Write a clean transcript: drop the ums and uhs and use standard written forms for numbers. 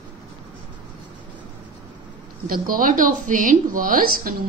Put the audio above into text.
The god of wind was Hanuman.